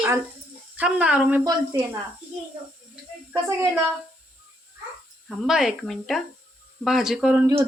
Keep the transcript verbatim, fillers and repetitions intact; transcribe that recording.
आल- थांब ना आरू, मी बोलते ना. कसं गेलं? थांबा एक मिनटं, भाजी करून घेऊ.